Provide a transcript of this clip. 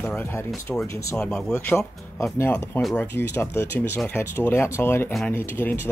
That I've had in storage inside my workshop. I'm now at the point where I've used up the timbers that I've had stored outside and I need to get into